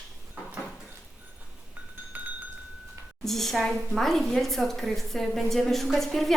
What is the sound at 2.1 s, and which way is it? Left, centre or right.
Clink, right.